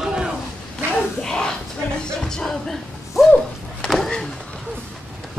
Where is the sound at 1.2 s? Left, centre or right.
Centre.